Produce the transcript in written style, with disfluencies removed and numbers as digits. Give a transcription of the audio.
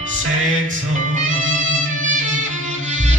Sexo.